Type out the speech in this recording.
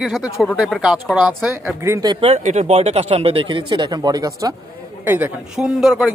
এর সাথে ছোট টাইপের কাজ করা আছে, গ্রিন টাইপের। এটার বডিটা কাজটা আমরা দেখিয়ে দিচ্ছি। দেখেন বডি কাজটা, এই দেখেন সুন্দর করে।